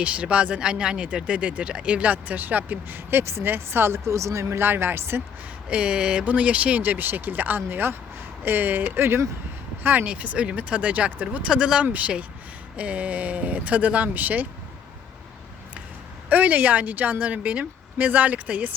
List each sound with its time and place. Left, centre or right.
0.0 s speech: right
3.1 s speech: right
5.7 s speech: centre
11.4 s speech: centre
16.3 s speech: right